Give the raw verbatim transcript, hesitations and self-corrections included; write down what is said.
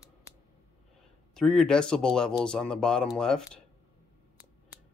Through your decibel levels on the bottom left,